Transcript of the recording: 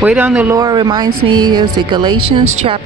Wait on the Lord reminds me, is it Galatians chapter